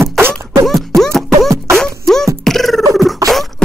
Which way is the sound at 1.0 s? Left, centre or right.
Centre.